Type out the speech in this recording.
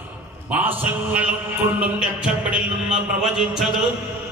മാസങ്ങൾ കൊണ്ടും രക്ഷപ്പെടില്ലെന്ന് പ്രവചിച്ചത്.